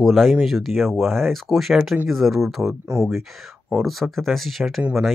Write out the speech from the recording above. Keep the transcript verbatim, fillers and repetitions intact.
गोलाई में जो दिया हुआ है इसको शटरिंग की ज़रूरत हो होगी और उस वक्त ऐसी शटरिंग बनाई।